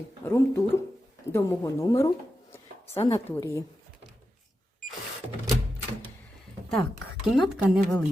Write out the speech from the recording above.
Рум-тур до мого номеру в санаторії. Так, кімнатка невелика.